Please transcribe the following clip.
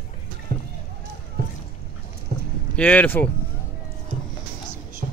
Beautiful.